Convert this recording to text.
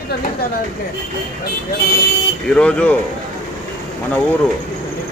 ఈరోజు మన ఊరు.